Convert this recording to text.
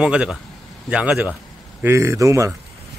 그만 가져가. 이제 안 가져가. 에이, 너무 많아.